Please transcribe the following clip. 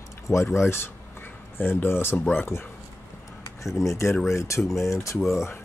White rice and some broccoli. Drinking me a Gatorade too, man, to